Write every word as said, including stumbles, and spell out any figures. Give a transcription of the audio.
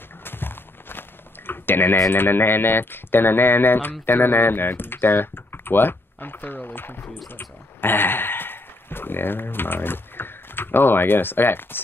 What? I'm thoroughly confused, that's all. Never mind. Oh my goodness. Okay.